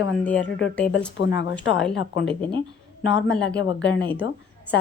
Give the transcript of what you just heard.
1-2 table spoon ಆಗೋಷ್ಟು oil ಹಾಕ್ಕೊಂಡಿದ್ದೀನಿ. ನಾರ್ಮಲಾಗಿ ಒಗ್ಗರಣೆ ಇದು.